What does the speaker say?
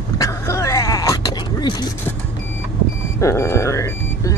I can't reach it.